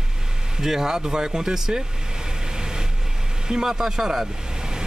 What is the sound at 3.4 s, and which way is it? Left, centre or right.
Speech, centre.